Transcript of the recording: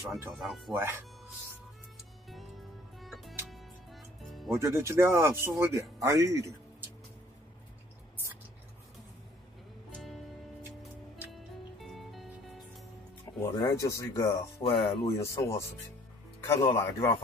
喜欢挑战户外，我觉得尽量舒服一点，安逸一点。我呢就是一个户外露营生活视频，看到哪个地方。